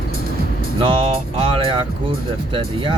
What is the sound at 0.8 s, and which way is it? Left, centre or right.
Music, right.